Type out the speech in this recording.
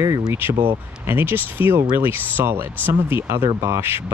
Very reachable, and they just feel really solid. Some of the other Bosch